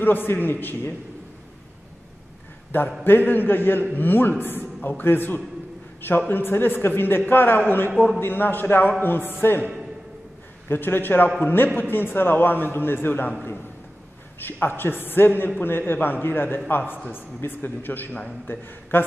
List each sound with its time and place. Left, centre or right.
0.0 s a man's voice: left
3.0 s a man's voice: left
10.7 s a man's voice: left
14.4 s a man's voice: left